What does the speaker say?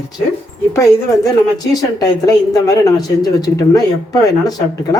இப்போ இது வந்து நம்ம சீசன் டயத்தில் இந்த மாதிரி நம்ம செஞ்சு வச்சுக்கிட்டோம்னா எப்போ வேணாலும் சாப்பிட்டுக்கலாம்.